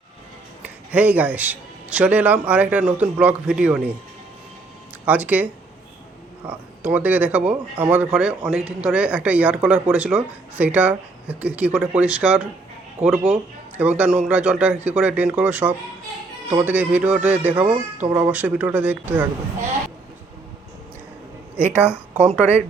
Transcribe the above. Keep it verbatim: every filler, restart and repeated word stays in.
Hey guys, চলে এলাম আর একটা নতুন ব্লগ ভিডিও নিয়ে। আজকে তোমাদেরকে দেখাবো আমার ঘরে অনেক দিন ধরে একটা এয়ার কুলার পড়েছিল, সেইটা কী করে পরিষ্কার করব এবং তার নোংরা জলটা কী করে ড্রেন করবো, সব তোমাদেরকে এই ভিডিওতে দেখাবো। তোমরা অবশ্যই ভিডিওটা দেখতে থাকবে। এটা কম্পিউটারের।